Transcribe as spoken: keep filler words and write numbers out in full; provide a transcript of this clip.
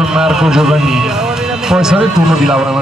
Marco Giovannini. Poi sarà il turno di Laura.